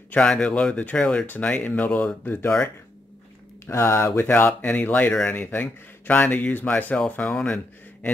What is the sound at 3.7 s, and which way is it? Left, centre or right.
Speech, left.